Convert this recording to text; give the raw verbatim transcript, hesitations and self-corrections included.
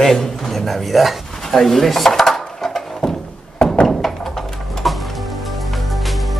De Navidad, la iglesia.